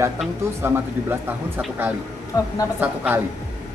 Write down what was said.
Datang tuh selama 17 tahun satu kali. Oh, kenapa tuh? Satu kali.